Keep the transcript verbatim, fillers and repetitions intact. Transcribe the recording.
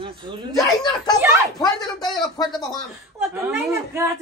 जहिना कपार फोड़ देलौ तहिना फोड़ देबौ हम। ओ त नहीं ना।